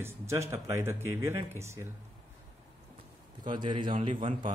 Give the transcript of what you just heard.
Just apply the KVL and KCL because there is only one path.